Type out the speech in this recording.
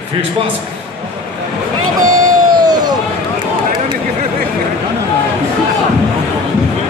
Viel Spaß!